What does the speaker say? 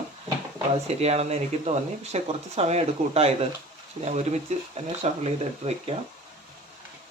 അപ്പോൾ അത് ശരിയാണെന്ന് എനിക്കും തോന്നി. പക്ഷേ കുറച്ച് സമയം എടുക്കും കേട്ടോ ഇത്. പക്ഷെ ഞാൻ ഒരുമിച്ച് തന്നെ ഷഫിൾ ചെയ്തെടുത്ത് വയ്ക്കാം.